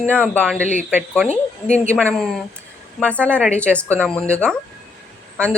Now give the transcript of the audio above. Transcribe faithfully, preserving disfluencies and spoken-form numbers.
చిన్న బాండలి పెట్టుకొని దీనికి మనం మసాలా రెడీ చేసుకుందాం ముందుగా. అందు.